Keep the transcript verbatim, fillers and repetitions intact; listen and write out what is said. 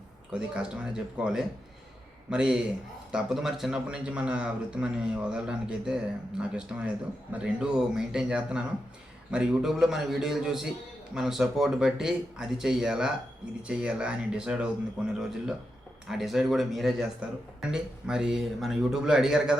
కొద్దిగా కష్టమనే చెప్పుకోవాలి. మరి తప్పదు, మరి చిన్నప్పటి నుంచి మన వృత్తి మన వదలడానికి అయితే నాకు ఇష్టం లేదు. మరి రెండు మెయింటైన్ చేస్తున్నాను. మరి యూట్యూబ్లో మన వీడియోలు చూసి మన సపోర్ట్ బట్టి అది చెయ్యాలా ఇది చెయ్యాలా అని డిసైడ్ అవుతుంది కొన్ని రోజుల్లో. ఆ డిసైడ్ కూడా మీరే చేస్తారు అండి. మరి మన యూట్యూబ్లో అడిగారు కదా.